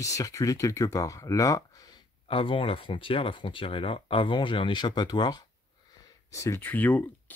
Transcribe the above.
Circuler quelque part. Là, avant la frontière est là, avant j'ai un échappatoire, c'est le tuyau.